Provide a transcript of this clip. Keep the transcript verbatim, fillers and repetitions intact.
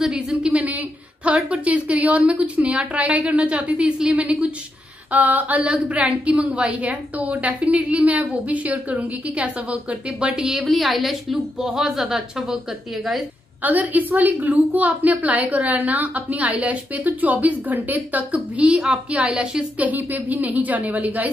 Reason कि मैंने third purchase करी है और मैं कुछ नया ट्राई करना चाहती थी, इसलिए मैंने कुछ आ, अलग ब्रांड की मंगवाई है। तो डेफिनेटली मैं वो भी शेयर करूंगी कि कैसा वर्क करती है। बट ये वाली आईलैश ग्लू बहुत ज्यादा अच्छा वर्क करती है गाइस। अगर इस वाली ग्लू को आपने अप्लाई करा है ना अपनी आईलैश पे, तो चौबीस घंटे तक भी आपकी आईलैशेस कहीं पे भी नहीं जाने वाली गाइस।